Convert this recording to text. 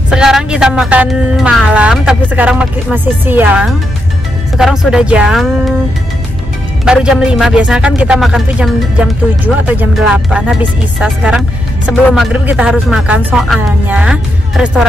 Sekarang kita makan malam, tapi sekarang masih siang. Sekarang sudah baru jam 5. Biasanya kan kita makan tuh jam 7 atau jam 8 habis Isya. Sekarang sebelum maghrib kita harus makan, soalnya restoran.